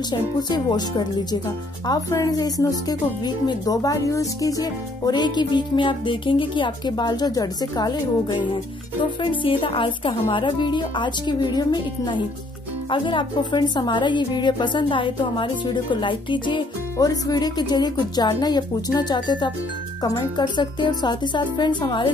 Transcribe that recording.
Shampoo से wash कर लीजिएगा। आप फ्रेंड्स इस नुस्खे को वीक में 2 बार यूज कीजिए और एक ही वीक में आप देखेंगे कि आपके बाल जो जड़ से काले हो गए हैं। तो फ्रेंड्स ये था आज का हमारा वीडियो। आज के वीडियो में इतना ही। अगर आपको फ्रेंड्स हमारा ये वीडियो पसंद आए तो हमारे इस वीडियो को लाइक कीजिए और इस वीडियो के जरिए कुछ जानना या पूछना चाहते हो तो आप कमेंट कर सकते हैं। और साथ ही साथ फ्रेंड्स हमारे